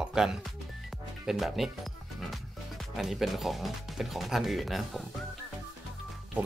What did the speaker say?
กัน เป็นแบบนี้ อันนี้เป็นของท่านอื่นนะผม